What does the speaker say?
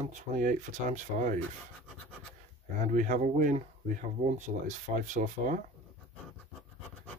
28 for times 5. And we have a win. We have won, so that is 5 so far.